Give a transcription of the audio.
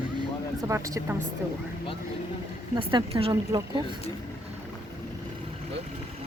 Zobaczcie tam z tyłu. Następny rząd bloków.